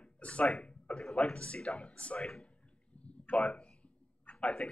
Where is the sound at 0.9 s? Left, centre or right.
Left.